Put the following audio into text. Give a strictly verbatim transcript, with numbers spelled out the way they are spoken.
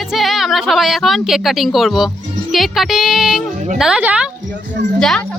আমরা সবাই এখন কেক কাটিং করব। কেক কাটিং, দাদা যা যা।